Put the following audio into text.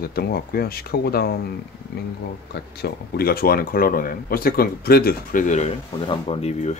됐던 것 같고요. 시카고 다음인 것 같죠. 우리가 좋아하는 컬러로는 어쨌건 브레드를 오늘 한번 리뷰.